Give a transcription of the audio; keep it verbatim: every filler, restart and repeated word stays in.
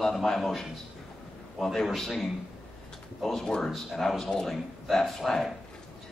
On to my emotions while they were singing those words and I was holding that flag.